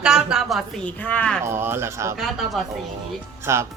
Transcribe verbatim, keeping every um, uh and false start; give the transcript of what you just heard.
ก้าวตาบอดสีค่ะ อ๋อเหรอครับ ก้าวตาบอดสี ครับ